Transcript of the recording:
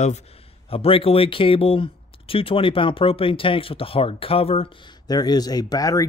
A breakaway cable, two 20-pound propane tanks with the hard cover. There is a battery.